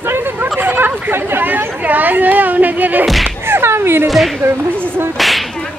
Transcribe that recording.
हामी हिँडेको।